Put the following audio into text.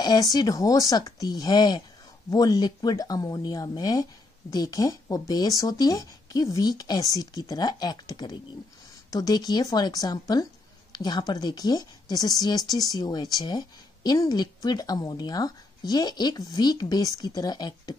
Acid हो सकती है वो लिक्विड अमोनिया में देखें वो बेस होती है कि वीक एसिड की तरह एक्ट करेगी। तो देखिए फॉर एग्जांपल यहाँ पर देखिए जैसे CH3COH है, in liquid ammonia ये एक वीक बेस की तरह एक्ट।